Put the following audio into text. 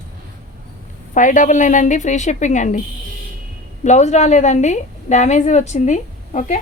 599 అండి, free shipping అండి. Blouse రాలేదండి, డ్యామేజ్ వచ్చింది. ఓకే.